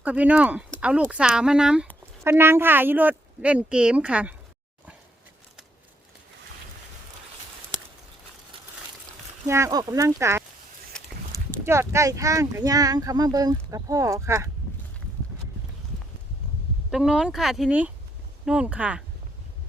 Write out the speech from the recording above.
ค่ะพี่น้อง เอาลูกสาวมานำ พนางถ่ายอยู่รถเล่นเกมค่ะ ย่างออกกำลังกาย จอดใกล้ทางกับย่างเขามาเบิงกับพ่อค่ะ ตรงโน้นค่ะทีนี้ โน่นค่ะ